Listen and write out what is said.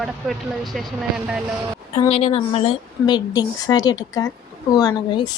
അവിടെ പോയിട്ടുള്ള വിശേഷങ്ങൾ കണ്ടാലോ? അങ്ങനെ നമ്മൾ വെഡ്ഡിങ് സാരി എടുക്കാൻ പോവാണ് ഗൈസ്.